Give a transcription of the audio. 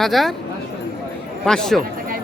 500।